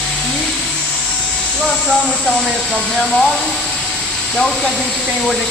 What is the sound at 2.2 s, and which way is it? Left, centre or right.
Speech, centre.